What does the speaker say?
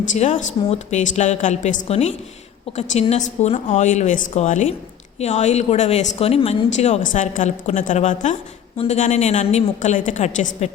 మంచిగా smooth paste లాగా కలిపేసుకొని ఒక చిన్న స్పూన్ ఆయిల్ వేసుకోవాలి. ఈ ఆయిల్ కూడా వేసుకొని మంచిగా ఒకసారి కలుపుకున్న తర్వాత ముందుగానే నేను అన్ని ముక్కలు అయితే కట్ చేసి.